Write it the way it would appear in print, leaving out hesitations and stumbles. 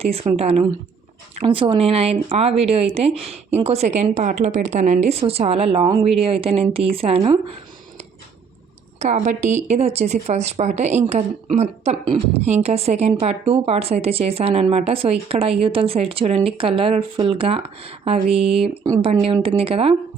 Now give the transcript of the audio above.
తీసుకుంటాను. సో నేను ఆ వీడియో అయితే ఇంకో సెకండ్ పార్ట్లో పెడతానండి. సో చాలా లాంగ్ వీడియో అయితే నేను తీశాను కాబట్టి ఇది వచ్చేసి ఫస్ట్ పార్ట్. ఇంకా మొత్తం ఇంకా second part 2 parts అయితే చేశాను అనమాట. సో ఇక్కడ యూతల సైడ్ చూడండి, కలర్ఫుల్గా అవి బండి ఉంటుంది కదా.